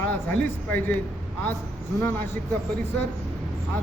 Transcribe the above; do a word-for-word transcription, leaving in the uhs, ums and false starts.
शाळा झालीच पाहिजे. आज जुना नाशिकचा परिसर आज.